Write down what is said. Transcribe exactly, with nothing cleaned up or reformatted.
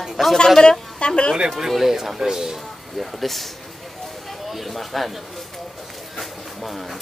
Mau sambel? Sambel. Boleh, boleh. Boleh sambel. Biar pedes. Biar makan. Mantap.